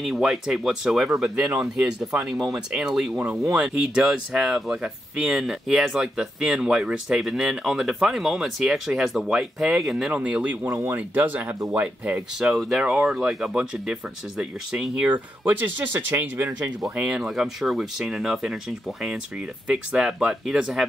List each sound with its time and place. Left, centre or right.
0.0 s speech: centre
10.1 s speech: centre
12.4 s speech: centre
15.0 s speech: right
16.9 s speech: centre
17.2 s speech: centre